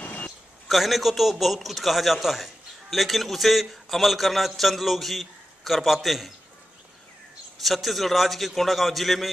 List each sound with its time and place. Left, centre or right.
0.0 s a sound: left
0.7 s a man's voice: centre
7.6 s a man's voice: centre